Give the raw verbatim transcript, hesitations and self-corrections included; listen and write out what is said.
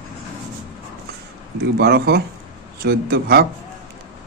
গতিকে বাৰশ চৈধ্য ভাগ।